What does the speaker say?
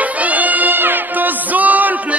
Tuẓẓumt n